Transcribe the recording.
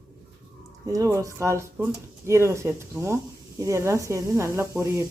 இதில் ஒரு 1/4 ஸ்பூன் ஜீரகம் சேர்த்துக்குவோம். இதெல்லாம் சேர்ந்து நல்லா பொரியட்டும்.